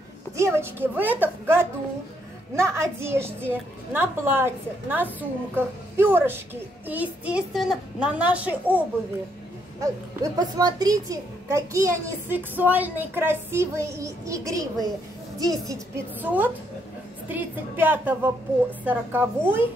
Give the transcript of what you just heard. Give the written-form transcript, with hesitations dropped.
Девочки, в этом году на одежде, на платье, на сумках, перышки и, естественно, на нашей обуви. Вы посмотрите, какие они сексуальные, красивые и игривые. 10 500 с 35 по 40.